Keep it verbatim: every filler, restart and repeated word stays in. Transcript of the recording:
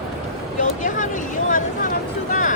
여기 하루 이용하는 사람 수가.